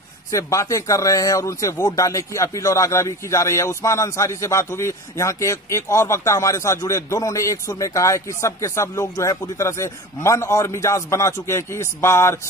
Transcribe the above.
से बातें कर रहे हैं और उनसे वोट डालने की अपील और आग्रह भी की जा रही है। उस्मान अंसारी से बात हुई, यहाँ के एक और वक्ता हमारे साथ जुड़े, दोनों ने एक सुर में कहा है कि सब के सब लोग जो है पूरी तरह से मन और मिजाज बना चुके हैं कि इस बार